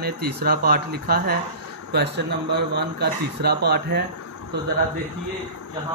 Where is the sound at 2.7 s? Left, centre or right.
Right.